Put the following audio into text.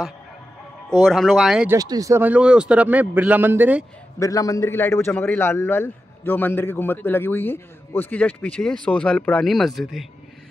और हम लोग आए हैं जस्ट समझ लो उस तरफ में बिरला मंदिर है। बिरला मंदिर की लाइट वो चमक रही लाल लाल, जो मंदिर के गुम्बद पे लगी हुई है, उसकी जस्ट पीछे ये 100 साल पुरानी मस्जिद है।